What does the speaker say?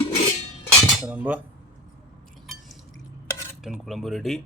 நண்பா, சிக்கன் குழம்பு ரெடி.